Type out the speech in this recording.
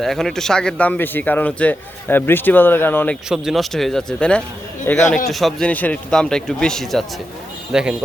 এখন একটু শাকের দাম বেশি, কারণ হচ্ছে বৃষ্টি বাদলের কারণে অনেক সবজি নষ্ট হয়ে যাচ্ছে, তাই না? এই কারণে একটু সব জিনিসের একটু দামটা একটু বেশি চাচ্ছে। দেখেন।